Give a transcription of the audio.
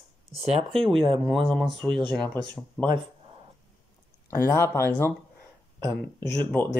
C'est après où il va moins en moins sourire, j'ai l'impression. Bref. Là, par exemple, bon,